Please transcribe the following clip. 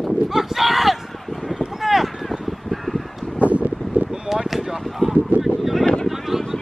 One more, Ginger.